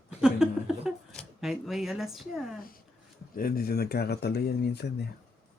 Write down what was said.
Kahit may alas siya. Eh, dito nagkakatalo yan minsan eh.